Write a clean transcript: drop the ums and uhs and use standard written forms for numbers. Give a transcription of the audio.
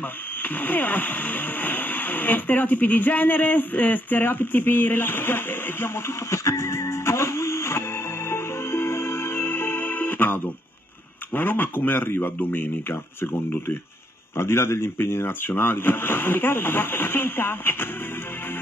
Stereotipi di genere, stereotipi relativi. E diamo tutto per La Roma come arriva domenica, secondo te? Al di là degli impegni nazionali? Cinta.